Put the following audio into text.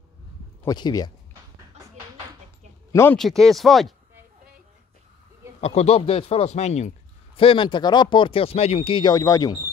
Hogy hívják? Nomcsi, kész vagy? Akkor dobd őt fel, azt menjünk. Fölmentek a raporti, azt megyünk így, ahogy vagyunk.